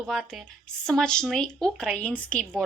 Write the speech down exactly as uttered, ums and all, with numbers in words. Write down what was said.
Смачний український борщ.